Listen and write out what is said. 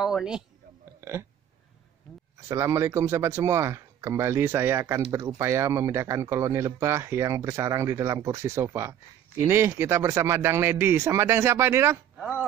Nih. Assalamualaikum sahabat semua. Kembali saya akan berupaya memindahkan koloni lebah yang bersarang di dalam kursi sofa. Ini kita bersama Dang Nedi. Sama Dang siapa ini, Dang? Oh,